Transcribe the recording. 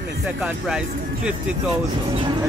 Second prize, 50,000.